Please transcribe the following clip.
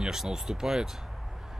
Конечно, уступает.